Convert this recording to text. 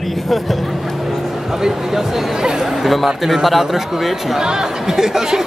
Ty Marty vypadá trošku větší.